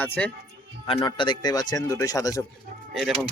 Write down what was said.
আছে, আর নটটা দেখতে পাচ্ছেন দুটোই সাদা চোখ। এই দেখুন।